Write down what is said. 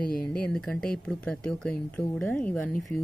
చేయండి. ఎందుకంటే ఇప్పుడు ప్రతి ఒక్క ఇంట్లో కూడా ఇవన్నీ.